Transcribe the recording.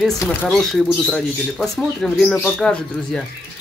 Соответственно, хорошие будут родители. Посмотрим, время покажет, друзья.